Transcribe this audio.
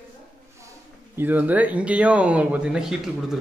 இது வந்து இங்கேயும் உங்களுக்கு பார்த்தீங்கன்னா ஹீட்ரு கொடுத்துருக்காங்க.